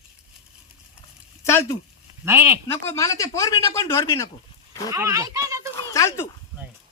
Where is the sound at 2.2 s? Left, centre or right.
Centre.